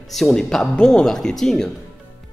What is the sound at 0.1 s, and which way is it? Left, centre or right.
A man's voice, centre.